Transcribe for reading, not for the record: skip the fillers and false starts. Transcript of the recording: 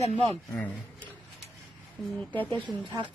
Maw. Tete sum sak.